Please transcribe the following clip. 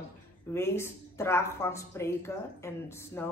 Wees traag van spreken en snel.